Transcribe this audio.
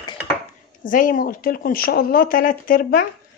زي ما قلت لكم ان شاء الله 3/4.